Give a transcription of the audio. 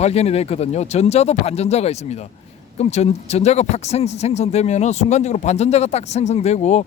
발견이 됐거든요. 전자도 반전자가 있습니다. 그럼 전자가 팍 생성되면은 순간적으로 반전자가 딱 생성되고.